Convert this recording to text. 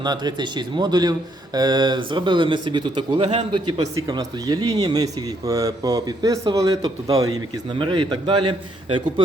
На 36 модулів. Зробили ми собі тут таку легенду, типу, скільки в нас тут є лінії, ми всі їх попідписували, тобто дали їм якісь номери і так далі. Купили.